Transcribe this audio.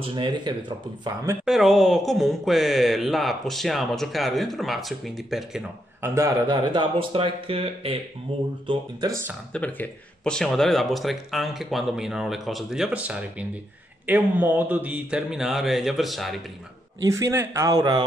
Generica ed è troppo infame, però comunque la possiamo giocare dentro il mazzo e quindi perché no? Andare a dare Double Strike è molto interessante perché possiamo dare Double Strike anche quando minano le cose degli avversari, quindi è un modo di terminare gli avversari prima. Infine, Aura.